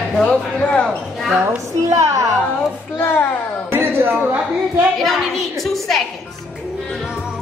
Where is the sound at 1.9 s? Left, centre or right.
Right.